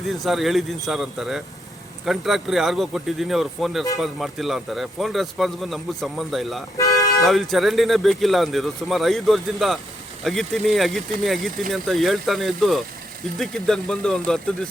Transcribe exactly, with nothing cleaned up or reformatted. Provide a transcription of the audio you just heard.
ಹೇಳಿದ್ದೀನಿ ಸರ್, ಹೇಳಿದ್ದೀನಿ ಸರ್ ಅಂತಾರೆ. ಕಾಂಟ್ರಾಕ್ಟ್ರ್ ಯಾರಿಗೋ ಕೊಟ್ಟಿದ್ದೀನಿ, ಅವ್ರು ಫೋನ್ ರೆಸ್ಪಾನ್ಸ್ ಮಾಡ್ತಿಲ್ಲ ಅಂತಾರೆ. ಫೋನ್ ರೆಸ್ಪಾನ್ಸ್ಗೂ ನಮಗೂ ಸಂಬಂಧ ಇಲ್ಲ. ನಾವಿಲ್ಲಿ ಚರಂಡಿನೇ ಬೇಕಿಲ್ಲ ಅಂದಿರು. ಸುಮಾರು ಐದು ವರ್ಷದಿಂದ ಅಗಿತೀನಿ, ಅಗಿತೀನಿ, ಅಗಿತೀನಿ ಅಂತ ಹೇಳ್ತಾನೆ ಇದ್ದು, ಇದ್ದಕ್ಕಿದ್ದಂಗೆ ಬಂದು ಒಂದು ಹತ್ತು ದಿವಸ.